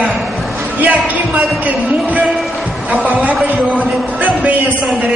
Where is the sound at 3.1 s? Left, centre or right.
Right.